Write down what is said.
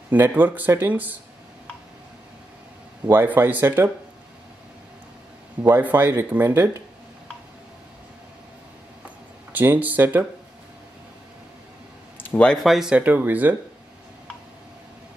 Network settings, Wi-Fi setup, Wi-Fi recommended, change setup, Wi-Fi setup wizard.